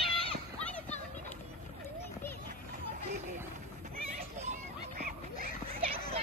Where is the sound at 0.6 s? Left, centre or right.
Centre.